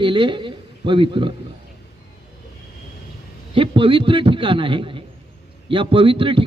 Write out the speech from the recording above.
केले पवित्र. हे पवित्र ठिकाण आहे. या पवित्र ठिकाण.